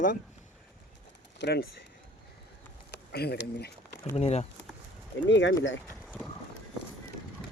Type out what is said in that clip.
Friends, என்ன கம்மியில் பண்ணிடா. என்னையும் காமில.